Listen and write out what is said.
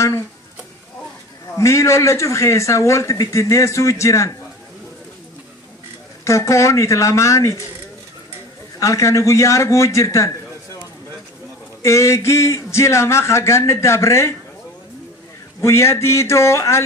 Miilolle cuf keessa wolti bittinneessuu jiran. Tokkoonit lamaanit halkan guyyaa arguu jirtan. Eegii jilama hagan dabre guyyaa diidoo.